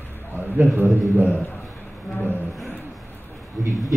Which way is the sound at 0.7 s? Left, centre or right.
Right.